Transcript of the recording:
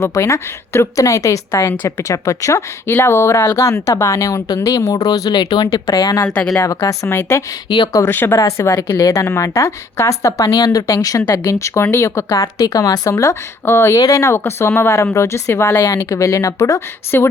ఇవ్వకపోయినా తృప్తినైతే ఇస్తాయని చెప్పి చెప్పొచ్చు. ఇలా ఓవరాల్గా అంతా బాగానే ఉంటుంది. ఈ 3 రోజులు ఎటువంటి ప్రయాణాలు తగిలే అవకాశం అయితే ఈ యొక్క వృషభ రాశి వారికి లేదనమాట. కాస్త పని అందు టెన్షన్ తగ్గించుకోండి. ఈ యొక్క కార్తీక మాసంలో ఏదైనా ఒక సోమవారం రోజు శివాలయానికి వెళ్ళినప్పుడు శివుడి